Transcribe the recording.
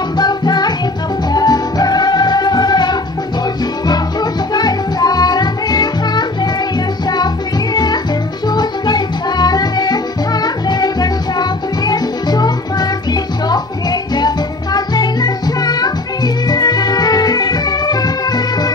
Dalka i qabtaa. Shuushka isaarane haleeya shaafiye, shuushka isaarane haleeya shaafiye, shumaci shookeyga haleela shaafiye.